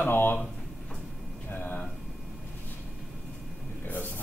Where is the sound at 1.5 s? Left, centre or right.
Left.